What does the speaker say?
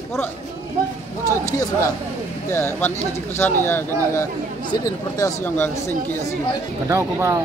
Oro mo choi khti sudah. Te wan i jingkyrshan ïa kane ka sit-in protest yong ka seng KSU. Ka daw kaba.